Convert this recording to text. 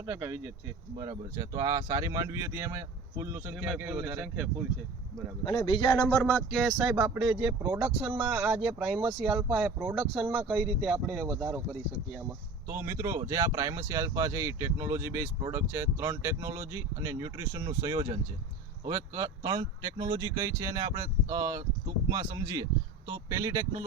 ટકા રિઝલ્ટ છે. બરાબર છે. તો આ સારી માંડવી હતી, એમાં ફૂલની સંખ્યા કેવી એમાં ફૂલની વધારે? સંખ્યા ફૂલ છે. બરાબર. અને બીજા નંબરમાં કે સાહેબ, આપણે જે પ્રોડક્શનમાં આ જે પ્રાઇમસી આલ્ફા એ પ્રોડક્શનમાં કઈ રીતે આપણે વધારો કરી શકીએ આમાં? તો મિત્રો, જે આ પ્રાઇમસી આલ્ફા છે એ technology base product છે. ત્રણ ટેકનોલોજી અને ન્યુટ્રિશનનું સંયોજન છે. હવે ત્રણ ટેકનોલોજી કઈ છે એને આપણે ટૂંકમાં સમજીએ તો પહેલી ટેકનોલોજી.